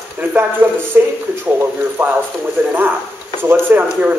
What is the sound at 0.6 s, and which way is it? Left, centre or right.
Speech, right.